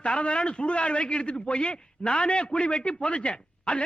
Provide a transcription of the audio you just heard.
தர தரன்னு சுடுகாடு வரைக்கும் எடுத்துட்டு போய் நானே குழி வெட்டி புதைச்சேன். அதுல.